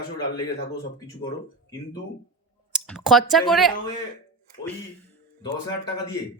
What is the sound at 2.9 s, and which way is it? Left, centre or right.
Speech, centre.